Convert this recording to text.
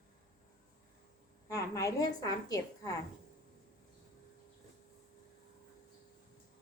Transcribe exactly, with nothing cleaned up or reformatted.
ค่ะ หมายเลขสามเจ็ดค่ะ